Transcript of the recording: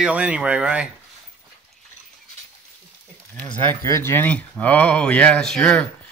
Deal anyway, right? Is that good, Jenny? Oh, yeah, sure.